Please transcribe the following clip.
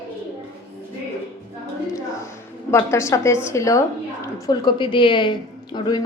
ভর্তার সাথে ছিল ফুলকপি দিয়ে রুই।